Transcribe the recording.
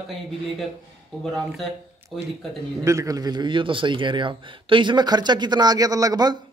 कहीं भी लेकर खूब आराम से, कोई दिक्कत नहीं है। बिल्कुल बिल्कुल, ये तो सही कह रहे हैं आप। तो इसमें खर्चा कितना आ गया था लगभग?